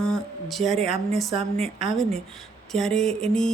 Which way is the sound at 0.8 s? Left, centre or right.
Right.